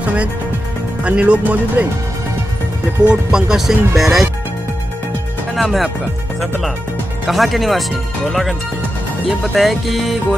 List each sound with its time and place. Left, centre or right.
0.0 s speech: right
3.1 s speech: centre
5.5 s speech: centre
7.2 s music: centre